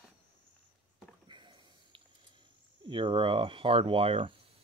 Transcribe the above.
Your hard wire.